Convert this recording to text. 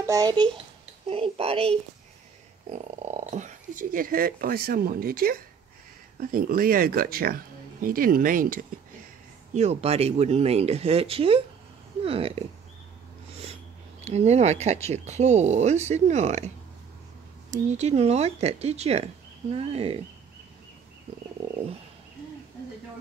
Baby. Hey, buddy. Oh, did you get hurt by someone, did you? I think Leo got you. He didn't mean to. Your buddy wouldn't mean to hurt you. No. And then I cut your claws, didn't I? And you didn't like that, did you? No. Oh.